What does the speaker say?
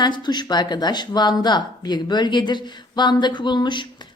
Tuşba arkadaş Van'da bir bölgedir. Van'da kurulmuş.